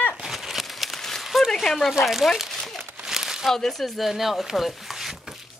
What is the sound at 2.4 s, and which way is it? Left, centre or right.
Crumpling, centre.